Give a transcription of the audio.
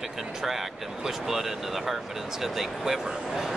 To contract and push blood into the heart, but instead they quiver.